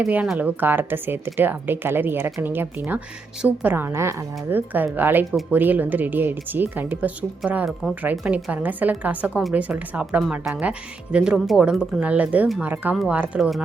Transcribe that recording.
தேவையான அளவு காரத்தை சேர்த்துட்டு அப்படியே கிளறி இறக்குனீங்க அப்படின்னா சூப்பரான, அதாவது வாழைப்பூ பொரியல் வந்து ரெடி ஆகிடுச்சு. கண்டிப்பாக சூப்பராக இருக்கும். ட்ரை பண்ணி பாருங்கள். சிலர் கசக்கும் அப்படின்னு சொல்லிட்டு சாப்பிட மாட்டாங்க. இது வந்து ரொம்ப உடம்புக்கு நல்லது. மறக்காமல் வாரத்தில் ஒரு நாள்.